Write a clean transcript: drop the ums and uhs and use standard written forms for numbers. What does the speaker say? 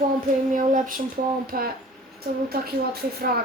Pompy i miał lepszą pompę. To był taki łatwy frag.